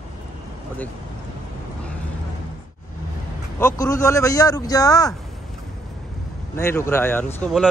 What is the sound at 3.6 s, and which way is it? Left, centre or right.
Speech, centre.